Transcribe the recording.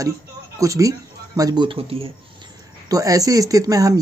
कुछ भी मजबूत होती है। तो ऐसी स्थिति में हम।